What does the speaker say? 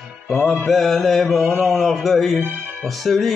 Quand un père débordant l'orgueil pour celui.